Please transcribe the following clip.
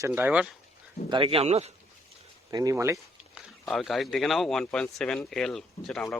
Driver, গাড়ি কি আপনার? ইনি মালিক। আর গাড়ি দেখে নাও 1.7 L, যেটা আমরা।